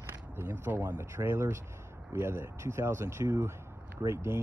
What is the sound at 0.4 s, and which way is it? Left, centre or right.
Speech, right.